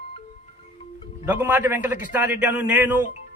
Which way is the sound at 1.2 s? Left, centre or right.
Centre.